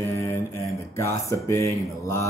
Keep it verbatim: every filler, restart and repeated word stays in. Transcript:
And the gossiping and the lies.